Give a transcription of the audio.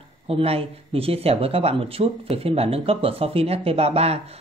Hôm nay mình chia sẻ với các bạn một chút về phiên bản nâng cấp của Sofin SP33.